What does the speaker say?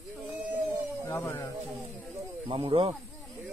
Mamu ro.